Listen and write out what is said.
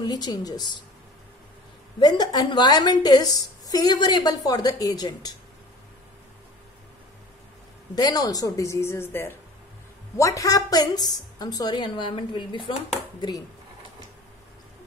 Only changes. When the environment is favorable for the agent, then also disease is there. What happens? I'm sorry, environment will be from green.